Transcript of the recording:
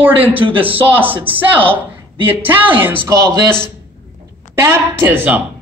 Poured into the sauce itself. The Italians call this baptism.